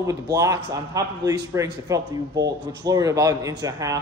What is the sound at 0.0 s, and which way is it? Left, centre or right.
Speech, centre.